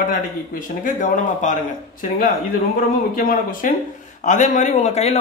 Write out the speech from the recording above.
Quadratic ஈக்குவேஷனுக்கு கவனமாக பாருங்க, சரிங்களா? இது ரொம்ப ரொம்ப முக்கியமான கொஸ்டின். அதே மாதிரி உங்கள் கையில்